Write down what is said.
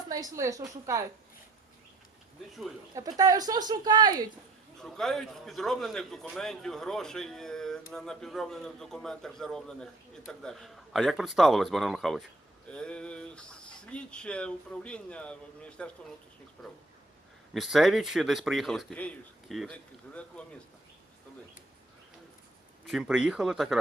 Знайшли, що шукають? Не чую. Я питаю, що шукають? Шукають підроблених документів, грошей на підроблених документах зароблених і так далі. А як представились, Богдан Михайлович? Слідче управління Міністерства внутрішніх справ. Місцеві чи десь приїхали з Києва? Київське, Київське. З великого міста, столиці. Чим приїхали, так.